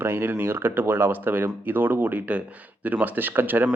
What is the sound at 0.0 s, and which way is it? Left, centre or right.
Speech, right.